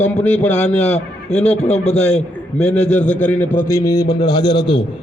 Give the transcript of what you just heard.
Company પણ આના એનો પણ બધાએ મેનેજર કરીને પ્રતિનિધિ મંડળ હાજર હતું.